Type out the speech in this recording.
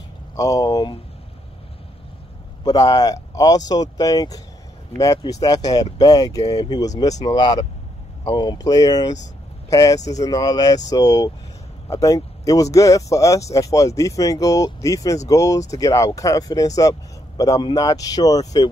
But I also think Matthew Stafford had a bad game. He was missing a lot of players, passes and all that. So I think it was good for us as far as defense goes to get our confidence up. But I'm not sure if it